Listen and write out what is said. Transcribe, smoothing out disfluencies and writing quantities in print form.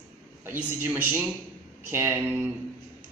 ECG machine can